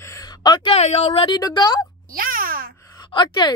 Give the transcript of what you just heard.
Okay, y'all ready to go? Yeah. Okay.